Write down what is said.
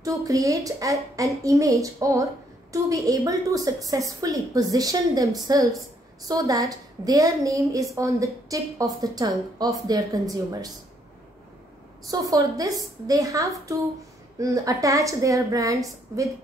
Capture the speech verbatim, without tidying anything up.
To create a, an image or to be able to successfully position themselves so that their name is on the tip of the tongue of their consumers. So for this, they have to mm, attach their brands with